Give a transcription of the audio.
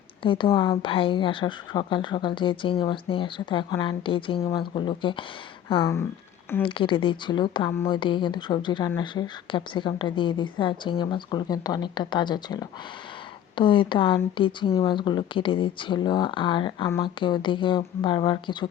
তো এই তো ভাই আসার সকাল সকাল যে চিংড়ি মাছ নিয়ে আসে, তো এখন আন্টি চিংড়ি মাছগুলোকে কেটে দিচ্ছিলো। তো আম্মু দিয়ে কিন্তু সবজি রান্না শেষ, ক্যাপসিকামটা দিয়ে দিচ্ছে। আর চিংড়ি মাছগুলো কিন্তু অনেকটা তাজা ছিল। তো এই তো আন্টি চিংড়ি মাছগুলো কেটে দিচ্ছিলো, আর আমাকে ওদিকে বারবার কিছু।